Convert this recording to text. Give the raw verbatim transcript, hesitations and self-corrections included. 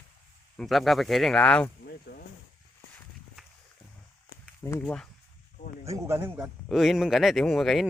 มึงปรับกลับไปเขตเรื่องราว ไม่ใช่ นี่วะ ให้กูกันให้กูกัน เออเห็นมึงกันได้แต่หูมันก็เห็น。